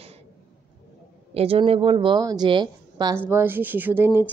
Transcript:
এজন্যই বলবো যে 5 বয়সী শিশুদের নিচে।